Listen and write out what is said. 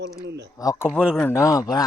ఒక్క పులుకు నుండి.